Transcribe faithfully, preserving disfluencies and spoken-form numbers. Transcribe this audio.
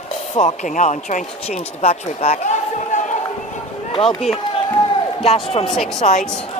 Fucking hell, I'm trying to change the battery back. Well, being gassed from six sides.